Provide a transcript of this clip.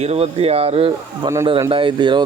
26/12/2020.